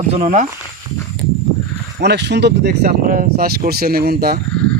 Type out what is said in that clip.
জন্য না, অনেক সুন্দর তো দেখছি আপনারা চাষ করছেন এবং তা।